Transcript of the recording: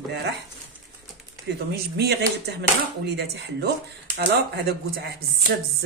البارح plutôt mais غير جبته منها وليداتي حلوة. Alors هذا goût تاعه بزاف بزاف.